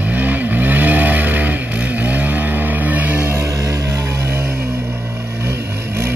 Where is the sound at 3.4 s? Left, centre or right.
Right.